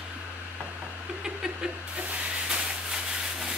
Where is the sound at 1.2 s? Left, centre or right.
Centre.